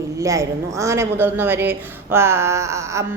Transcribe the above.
ഇല്ലായിരുന്നു. അങ്ങനെ മുതിർന്നവർ.